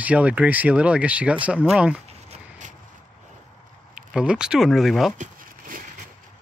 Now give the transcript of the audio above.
Yelled at Gracie a little. I guess she got something wrong. But Luke's doing really well.